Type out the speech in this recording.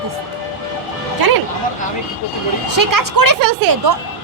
জানেন? আমি একটু প্রশ্ন করি। সে কাজ করে ফেলছে।